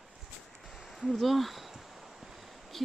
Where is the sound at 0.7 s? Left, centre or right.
Centre.